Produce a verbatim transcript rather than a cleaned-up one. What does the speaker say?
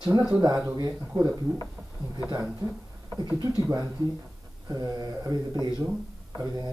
C'è un altro dato che è ancora più inquietante, è che tutti quanti eh, avete preso, avete